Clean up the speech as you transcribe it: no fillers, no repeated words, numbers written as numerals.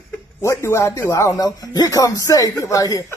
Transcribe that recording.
What do I do? I don't know. Here comes Savior right here.